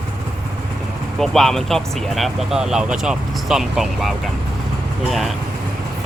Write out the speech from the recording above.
พวกวาล์วมันชอบเสียนะครับ แล้วก็เราก็ชอบซ่อมกล่องวาล์วกัน นี่ฮะ